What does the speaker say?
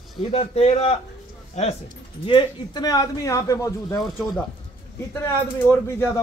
इधर 13, ऐसे ये इतने आदमी यहाँ पे मौजूद है और 14 इतने आदमी और भी ज्यादा।